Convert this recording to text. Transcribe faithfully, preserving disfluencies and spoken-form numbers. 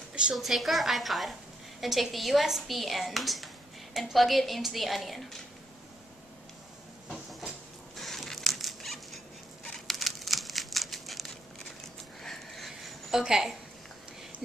She'll take our iPod and take the U S B end and plug it into the onion. Okay.